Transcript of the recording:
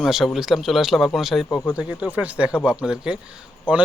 আশরাফুল ইসলাম চলে আসলাম আপনার শাড়ির পক্ষ থেকে। তো ফ্রেন্ডস, দেখাবো আপনাদেরকে অনেক।